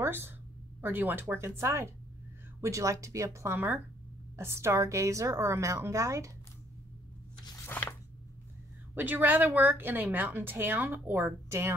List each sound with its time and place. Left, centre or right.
0.0 s a sound: right
0.7 s speech: right
1.6 s a woman's voice: right
3.5 s a woman's voice: right
7.6 s a sound: left
8.9 s a woman's voice: right